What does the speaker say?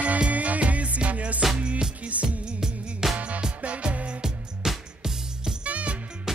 In your sweet kissing, baby.